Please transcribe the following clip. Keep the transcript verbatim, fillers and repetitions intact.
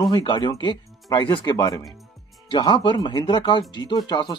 ही गाड़ियों के प्राइसेस के बारे में, जहां पर महिंद्रा का जीतो चार सौ।